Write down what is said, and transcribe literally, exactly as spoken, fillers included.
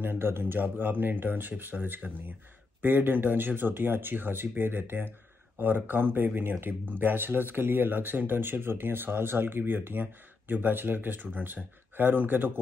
अंधाधुंध जॉब, आपने internship search करनी है। पेड इंटर्नशिप्स होती हैं, अच्छी खासी पे देते हैं और कम पे भी नहीं होती। बैचलर्स के लिए अलग से इंटर्नशिप्स होती हैं, साल साल की भी होती हैं जो बैचलर के स्टूडेंट्स हैं। खैर, उनके तो।